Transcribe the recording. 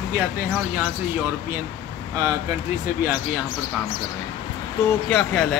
भी आते हैं और यहाँ से यूरोपियन कंट्री से भी आके यहाँ पर काम कर रहे हैं। तो क्या ख्याल है?